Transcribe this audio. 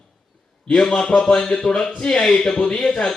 Leo മാർപ്പാപ്പ അതിന്റെ തുടർച്ചയായിട്ട് പുതിയ.